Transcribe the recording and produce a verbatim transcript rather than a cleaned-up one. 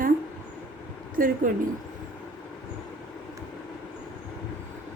তৈরি করে নিই।